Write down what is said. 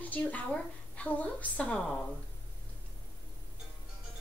Do our hello song.